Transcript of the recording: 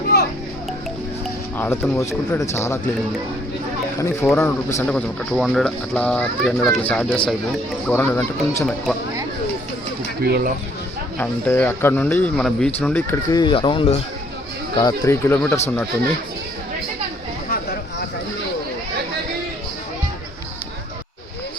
ఆడతో పోల్చుకుంటే ఇక్కడ చాలా క్లీన్ ఉంది. కానీ 400 రూపీస్ అంటే కొంచెం ఒక 200 అట్లా 300 అట్లా ఛార్జెస్ అయిపో. 400 అంటే కొంచెం ఎక్కువ. అంటే అక్కడ నుండి మన బీచ్ నుండి ఇక్కడికి అరౌండ్ ఒక 3 కిలోమీటర్స్ ఉన్నట్టుంది.